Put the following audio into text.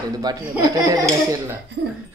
ಇದು ಬಟಾಟೆ ಗಸಿ ಇಲ್ಲ.